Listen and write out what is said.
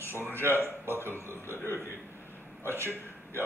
Sonuca bakıldığında diyor ki açık.